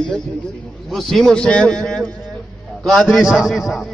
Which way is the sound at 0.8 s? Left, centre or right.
Centre.